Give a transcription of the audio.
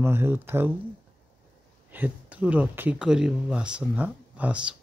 ହେଉଥାଉ, ହେତୁ ରଖିକରି ବାସନା ବାସ।